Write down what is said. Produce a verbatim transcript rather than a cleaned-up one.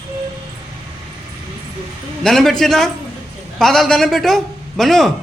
దండం పెట్టు చిన్న, పాదాలు దండం పెట్టు బను.